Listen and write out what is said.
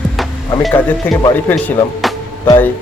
আমি কাজের থেকে বাড়ি ফিরছিলাম, তাই।